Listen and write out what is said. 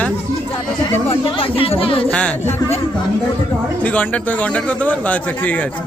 হ্যাঁ, তুই কন্ট্যাক্ট করতে পারবো? আচ্ছা ঠিক আছে।